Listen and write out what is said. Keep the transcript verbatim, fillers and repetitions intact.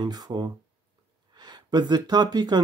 four. But the topic on